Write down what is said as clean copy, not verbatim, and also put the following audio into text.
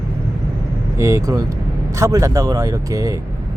예, 그런 탑을 단다거나 이렇게.